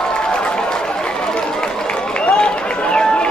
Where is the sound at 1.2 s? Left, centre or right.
Left.